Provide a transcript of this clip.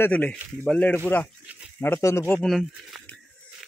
ತುಲೆ ಈ ಬಲ್ಲೆಡು ಪೂರ ನಡತೊಂದು ಪೋಪುನು.